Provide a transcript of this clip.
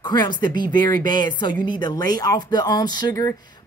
Cramps to be very bad. So you need to lay off the sugar.